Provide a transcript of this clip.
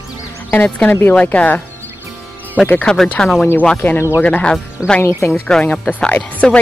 And it's gonna be like a covered tunnel when you walk in, and we're gonna have viney things growing up the side. So right